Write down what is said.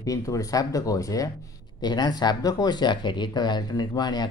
පින්තූර ශබ්දකෝෂය. එහෙනම් ශබ්දකෝෂයක් හැටියට ඔයාලට නිර්මාණයක්.